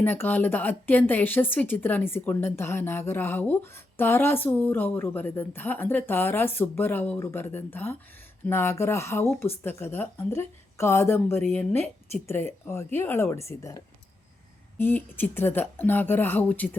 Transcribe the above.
ಕಾಲದ ಅತ್ಯಂತ ಯಶಸ್ವಿ ಚಿತ್ರ ಅನಿಸಿಕೊಂಡಂತಹ ನಾಗರಹಾವು ತಾರಾಸೂರವರು ಬರೆದಂತಹ, ಅಂದರೆ ತಾರಾ ಸುಬ್ಬರಾವ್ ಅವರು ಬರೆದಂತಹ ನಾಗರಹಾವು ಪುಸ್ತಕದ, ಅಂದರೆ ಕಾದಂಬರಿಯನ್ನೇ ಚಿತ್ರವಾಗಿ ಅಳವಡಿಸಿದ್ದಾರೆ. ಈ ಚಿತ್ರದ ನಾಗರಹಾವು ಚಿತ್ರ.